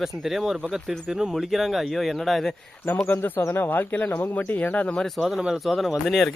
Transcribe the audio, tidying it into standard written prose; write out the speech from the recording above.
பேசணும் தெரியாம ஒரு பக்கம் திரு திருன்னு முழிக்கிறாங்க. ஐயோ என்னடா இது, நமக்கு வந்து சோதனை, வாழ்க்கையில நமக்கு மட்டும் ஏன்டா அந்த மாதிரி சோதனை மேல சோதனை வந்துனே இருக்கு.